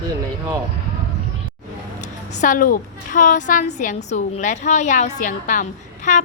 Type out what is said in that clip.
คลื่นในท่อ สรุป ท่อสั้นเสียงสูง และท่อยาวเสียงต่ำ ถ้า